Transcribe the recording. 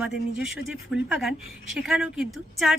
আমাদের নিজস্ব যে ফুল বাগান সেখানেও কিন্তু চার।